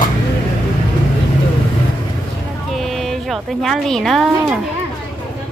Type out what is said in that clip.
Chị rồi tôi nhá lì nữa.